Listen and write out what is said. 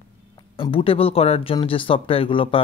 Bootable করার জন্য যে সফটওয়্যারগুলো।